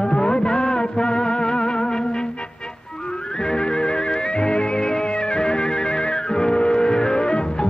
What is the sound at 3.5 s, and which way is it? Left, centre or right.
Music, left.